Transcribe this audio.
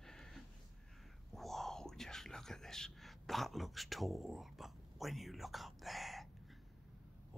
Whoa, just look at this. That looks tall, but when you look up there,